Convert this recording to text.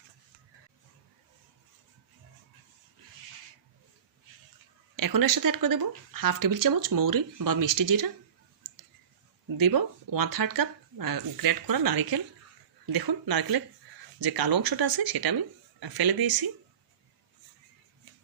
এখন এর সাথে অ্যাড করে দেবো হাফ টেবিল চামচ মৌরি বা মিষ্টি জিরা। দেব 1/3 কাপ গ্রেট করা নারিকেল। দেখুন, নারকেলের যে কালো অংশটা আছে সেটা আমি ফেলে দিয়েছি।